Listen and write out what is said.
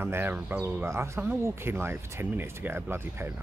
there and blah, blah, blah. I was like, I'm not walking like for 10 minutes to get a bloody pen.